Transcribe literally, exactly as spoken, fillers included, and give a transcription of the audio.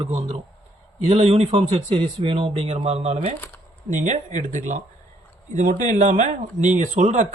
வந்துடும். இதில் uniform set saris வேணும் அப்படிங்கிற மாதிரி இருந்தாலுமே நீங்கள் எடுத்துக்கலாம். இது மட்டும் இல்லாமல் நீங்கள் சொல்கிற.